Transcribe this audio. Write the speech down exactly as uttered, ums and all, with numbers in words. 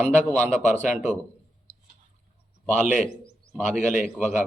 వందకు వంద పర్సెంట్ వాళ్ళే మాదిగలే ఎక్కువగా.